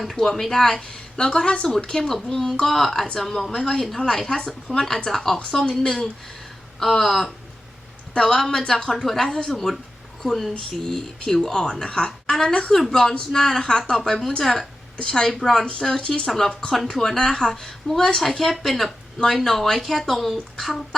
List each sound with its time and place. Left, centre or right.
0.0 s speech: centre
0.8 s a woman's voice: left; by 9.7 s centre
10.8 s a woman's voice: centre
15.3 s speech: centre
15.8 s a woman's voice: centre
16.3 s speech: centre
16.7 s speech: centre